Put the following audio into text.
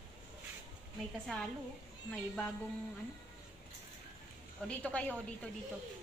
May kasalo, may bagong ano. O dito kayo, o dito, dito.